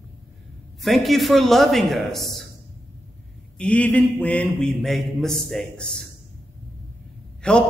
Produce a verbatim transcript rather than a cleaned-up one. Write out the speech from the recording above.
Thank you for loving us, even when we make mistakes. Help